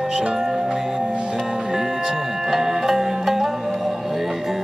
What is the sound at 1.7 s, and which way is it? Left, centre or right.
Music, centre.